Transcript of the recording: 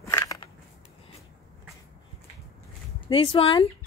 This one?